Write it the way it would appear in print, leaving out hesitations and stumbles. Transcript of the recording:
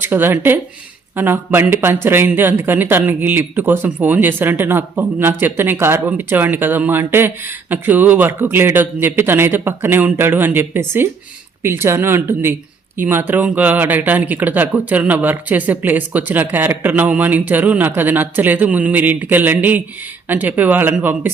కదా అంటే, నాకు బండి పంచర్ అయింది, అందుకని తనకి లిఫ్ట్ కోసం ఫోన్ చేశారంటే, నాకు చెప్తే నేను కారు పంపించేవాడిని కదమ్మా అంటే, నాకు వర్క్కి లేట్ అవుతుంది చెప్పి తనైతే పక్కనే ఉంటాడు అని చెప్పేసి పిలిచాను అంటుంది. ఈ మాత్రం అడగటానికి ఇక్కడ దాకా వచ్చారు, నా వర్క్ చేసే ప్లేస్కి వచ్చి నా క్యారెక్టర్ని అవమానించారు, నాకు అది నచ్చలేదు, ముందు మీరు ఇంటికి వెళ్ళండి అని చెప్పి వాళ్ళని.